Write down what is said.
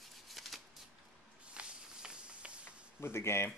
With the game.